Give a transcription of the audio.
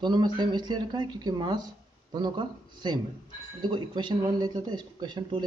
दोनों में सेम इसलिए रखा है क्योंकि मास दोनों का सेम है। अब देखो इक्वेशन 1 लिख लेते हैं, इसको इक्वेशन 2।